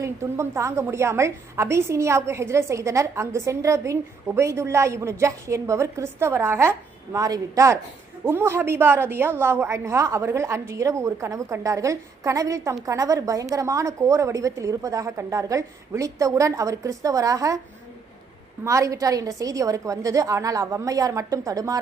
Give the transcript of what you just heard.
துன்பம் தாங்க முடியாமல் அபிசீனியாவுக்கு ஹிஜ்ரத் செய்தனர். அங்கு சென்ற பின் உபைதுல்லா இப்னு ஜஹ்ஷ் என்பவர் கிறிஸ்தவராக மாறிவிட்டார். உம்மு ஹபீபா ரதியல்லாஹு அன்ஹா அவர்கள் அன்று இரவு ஒரு கனவு கண்டார்கள். கனவில் தம் கணவர் பயங்கரமான கோர வடிவத்தில் இருப்பதாக கண்டார்கள். விழித்தவுடன் அவர் கிறிஸ்தவராக மாறிவிட்டார் என்ற செய்தி அவருக்கு வந்தது. ஆனால் அவ்வம்மையார் மட்டும் தடுமாற.